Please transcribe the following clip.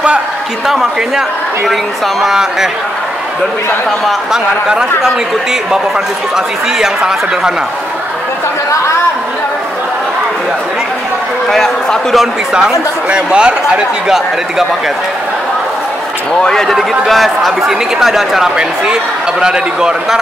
Pak, kita makainya piring sama daun pisang sama tangan karena kita mengikuti Bapak Fransiskus Asisi yang sangat sederhana. Iya, jadi kayak satu daun pisang lebar ada tiga paket. Oh iya, jadi gitu guys. Habis ini kita ada acara pensi berada di Gor. Ntar.